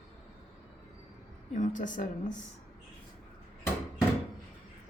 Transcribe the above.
Yumurta sarımız.